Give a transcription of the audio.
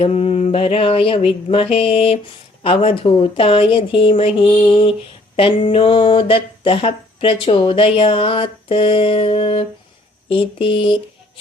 दिगम्बराय विद्महे अवधूताय धीमहि तन्नो दत्तः प्रचोदयात्। इति।